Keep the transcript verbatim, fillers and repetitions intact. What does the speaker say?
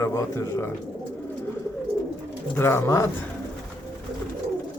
Roboty, że dramat.